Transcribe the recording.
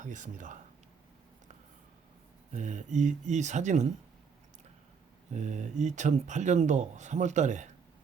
하겠습니다. 이 사진은 2008년도 3월 달에